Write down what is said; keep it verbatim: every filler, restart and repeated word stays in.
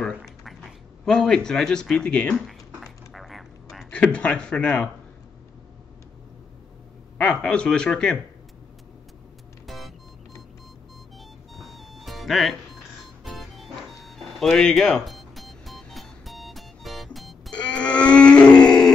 Well, wait, did I just beat the game? Goodbye for now. Wow, that was a really short game. Alright. Well, there you go.